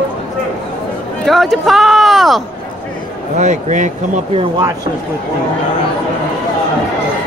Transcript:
Go DePaul! All right, Grant, come up here and watch this with me.